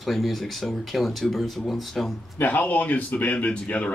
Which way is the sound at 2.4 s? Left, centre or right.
Left.